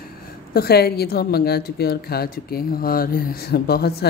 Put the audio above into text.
तो खैर ये तो हम मंगा चुके हैं और खा चुके हैं और बहुत सारे।